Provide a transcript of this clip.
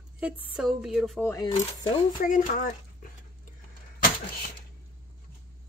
It's so beautiful and so friggin' hot. Okay.